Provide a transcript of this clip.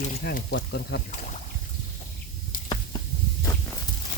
ลี่ยนทางขวดก่อนครับ